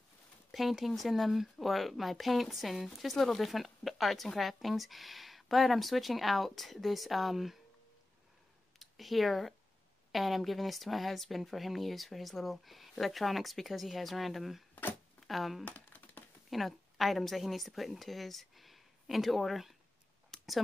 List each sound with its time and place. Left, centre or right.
0.5 s speech: centre
8.7 s speech: centre
15.1 s a sound: centre
15.6 s typing: left
16.4 s a woman's voice: centre
20.2 s a sound: centre